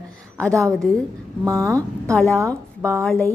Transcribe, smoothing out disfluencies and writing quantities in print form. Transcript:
அதாவது மா, பலா, வாழை.